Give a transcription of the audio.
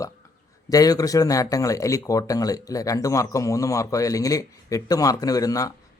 ജൈവ കൃഷിയുടെ നേട്ടങ്ങൾ അല്ലെങ്കിൽ കോട്ടങ്ങൾ അല്ലെ, 2 മാർക്കോ 3 മാർക്കോ അല്ലെങ്കിൽ 8 മാർക്കിന് വരുന്ന.